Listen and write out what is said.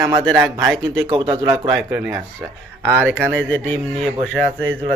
আমাদের এক ভাই কিন্তু এই কবুতর জোড়া ক্রয় করে নিয়ে আসছে। আর এখানে যে ডিম নিয়ে বসে আছে এই জোড়া।